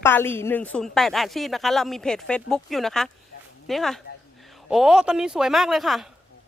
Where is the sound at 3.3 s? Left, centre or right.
Left.